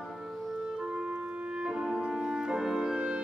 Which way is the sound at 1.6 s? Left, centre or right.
Centre.